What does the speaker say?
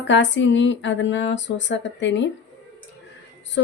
ಕಾಸಿನಿ, ಅದನ್ನು ಸೋಸಾಕತ್ತೇನಿ. ಸೊ.